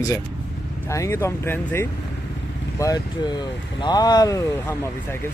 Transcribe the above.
से जाएंगे तो हम ट्रेन से ही, बट फिलहाल हम अभी साइकिल।